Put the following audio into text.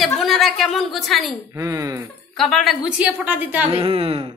বোনেরা কেমন গোছানি, কপালটা গুছিয়ে ফোঁটা দিতে হবে।